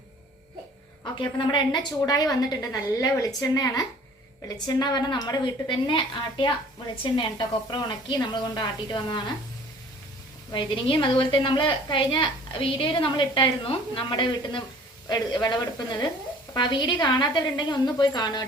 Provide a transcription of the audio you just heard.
Okay, അപ്പോൾ നമ്മുടെ എണ്ണ ചൂടായി വന്നിട്ടുണ്ട്. നല്ല വെളിച്ചെണ്ണയാണ്. വെളിച്ചെണ്ണ പറഞ്ഞാൽ നമ്മുടെ വീട്ടിൽ തന്നെ ആട്ടിയ വെളിച്ചെണ്ണയാണ് കേട്ടോ. കൊപ്ര ഉണക്കി നമ്മൾ കൊണ്ട് ആട്ടിയിട്ട് വന്നതാണ്. വഴുതിരിങ്ങയും അതുപോലെ തന്നെ നമ്മൾ കഴിഞ്ഞ വീഡിയോയിൽ നമ്മൾ ഇട്ടായിരുന്നു നമ്മുടെ വീട്ടിൽ നിന്ന് വിളവെടുക്കുന്നത്. അപ്പോൾ ആ വീഡിയോ കാണാത്തവരുണ്ടെങ്കിൽ ഒന്ന് പോയി കാണുക.